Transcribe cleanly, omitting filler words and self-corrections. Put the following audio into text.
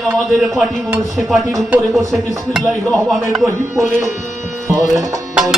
আমাদের পাটি বসে, পাটির উপরে বসে বিসমিল্লাহির রহমানির রহিম বলে।